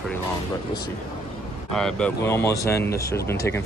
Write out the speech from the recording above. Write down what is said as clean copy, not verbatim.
Pretty long, but we'll see. All right, but we're almost in. This has been taking